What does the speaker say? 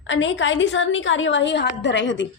અને કાયદેસરની કાર્યવાહી હાથ ધરાઈ હતી.